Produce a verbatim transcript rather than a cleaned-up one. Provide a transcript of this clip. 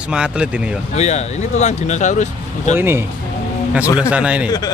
Wisma Atlet ini ya. Oh iya, ini tulang dinosaurus. Oh ini, yang sebelah sana ini.